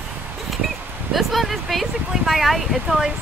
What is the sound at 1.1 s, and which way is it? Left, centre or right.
Speech, centre.